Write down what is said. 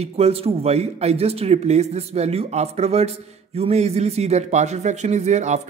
Equals to y. I just replace this value. Afterwards, you may easily see that partial fraction is there.